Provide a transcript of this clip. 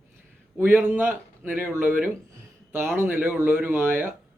ഉയർന്ന നിലയുള്ളവരും താണ നിലയുള്ളവരുമായ.